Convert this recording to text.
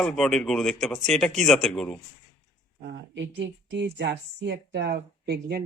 বডির গরু দেখতে পাচ্ছি, এটা কি জাতের গরু? এটি একটি জার্সি, একটা প্রেগনেন্ট।